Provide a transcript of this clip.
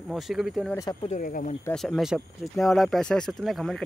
मौसी को भी तो वाले सब कुछ हो गया घमंड, पैसा मैं सब जितने वाला पैसा है उतना घमंड।